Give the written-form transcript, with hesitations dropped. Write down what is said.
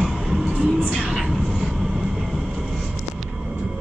Queenstown.